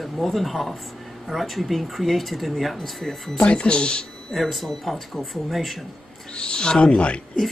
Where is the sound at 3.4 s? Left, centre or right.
Left.